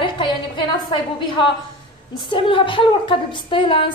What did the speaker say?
يعني بغينا نصايبوا بها، نستعملوها بحال ورقة البسطيله.